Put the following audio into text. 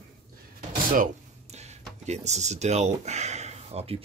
So, again, this is a Dell OptiPlex.